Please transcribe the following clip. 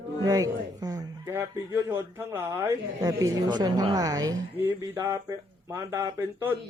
ด้วย แก่ปิยชนทั้งหลาย แก่ปิยชนทั้งหลาย มีบิดามารดาเป็นต้น